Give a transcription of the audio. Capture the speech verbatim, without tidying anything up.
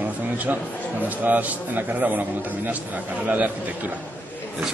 Conoce mucho cuando estabas en la carrera, bueno, cuando terminaste la carrera de arquitectura.